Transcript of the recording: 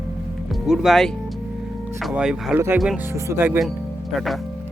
Good bye, সবাই ভালো থাকবেন, সুস্থ থাকবেন, টাটা।